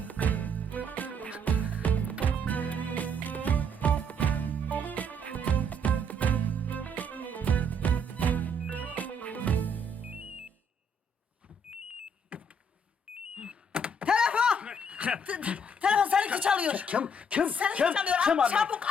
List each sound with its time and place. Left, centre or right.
0.0 s music: left
10.0 s music: right
12.3 s power windows: right
13.3 s a sound: right
14.3 s chuckle: right
16.6 s speech: right